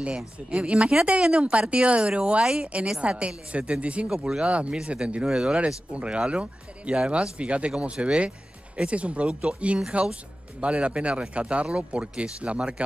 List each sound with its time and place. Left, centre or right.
0.5 s speech: right
2.4 s a woman's voice: centre
5.9 s a woman's voice: right